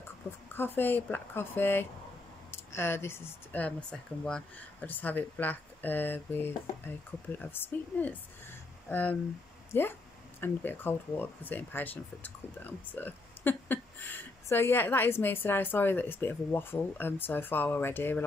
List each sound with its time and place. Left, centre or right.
0.6 s speech: left
3.5 s speech: centre